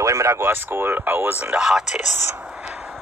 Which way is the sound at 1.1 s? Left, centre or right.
Right.